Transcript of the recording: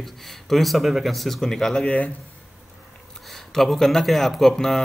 तो इन सब वैकेंसीज को निकाला गया है। तो आपको करना क्या है, आपको अपना